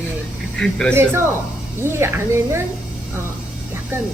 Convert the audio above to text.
그렇죠. 그래서 이 안에는 약간.